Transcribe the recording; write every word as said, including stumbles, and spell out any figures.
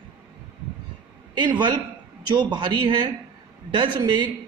In bulk जो भारी है, डज मेक।